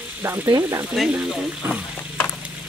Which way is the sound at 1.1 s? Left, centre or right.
Right.